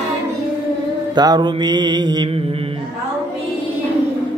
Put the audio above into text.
Tarmihim.